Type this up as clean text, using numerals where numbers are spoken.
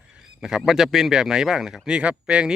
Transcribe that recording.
นะครับ มันจะเป็นแบบไหนบ้างนะครับนี่ครับแปลงนี้